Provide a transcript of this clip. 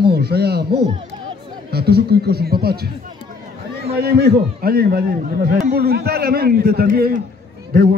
Shayamu. Tusukuykusun papacha. Allí, mijo, allí, allí. Voluntariamente también de.